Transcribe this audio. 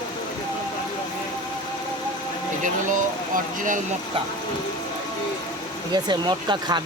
এটা হলো অরিজিনাল মটকা, ঠিক আছে? মটকা।